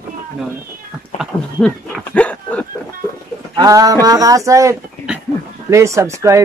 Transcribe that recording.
Ano? Mga kaasay, please subscribe.